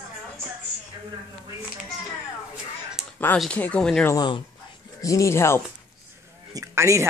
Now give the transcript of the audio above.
Miles, you can't go in there alone. You need help. I need help.